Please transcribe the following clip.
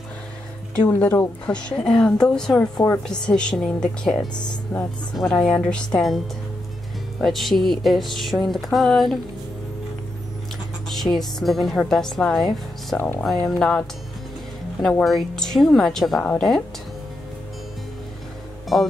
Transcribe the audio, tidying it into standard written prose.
Do little pushes, and those are for positioning the kids. That's what I understand. But she is chewing the cud. She's living her best life, so I am not gonna worry too much about it. All